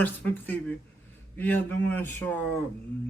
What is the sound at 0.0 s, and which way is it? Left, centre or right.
Speech, centre.